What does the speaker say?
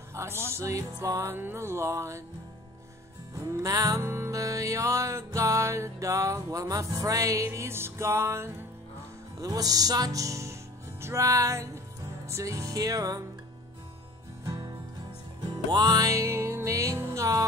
Asleep on the lawn. Remember your guard dog, well, I'm afraid he's gone. It was such a drag to hear him whining.